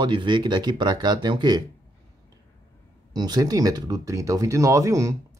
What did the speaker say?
Pode ver que daqui para cá tem o quê? 1 centímetro, do 30 ao 29, 1.